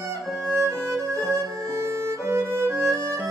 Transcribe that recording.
(no speech)